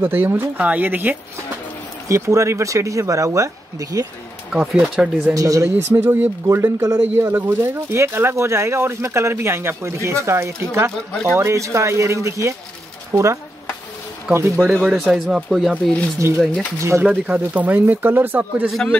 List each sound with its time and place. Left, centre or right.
0.0 s speech: right
2.0 s speech: right
4.5 s speech: centre
5.3 s speech: right
6.4 s speech: right
7.0 s speech: right
14.7 s speech: centre
16.2 s speech: right
17.0 s speech: centre